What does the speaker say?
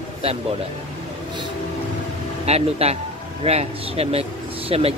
Tam Bồ Đề. Anuttara Samaya.